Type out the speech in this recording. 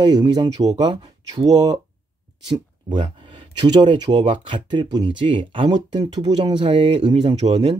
의미상 주어가 주어 뭐야 주절의 주어와 같을 뿐이지 아무튼 to부정사의 의미상 주어는.